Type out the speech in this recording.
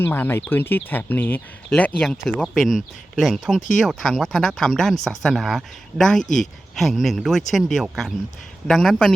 มาในพื้นที่แถบนี้ และยังถือว่าเป็นแหล่งท่องเที่ยวทางวัฒนธรรมด้านศาสนาได้อีกแห่งหนึ่งด้วยเช่นเดียวกัน ดังนั้นวัน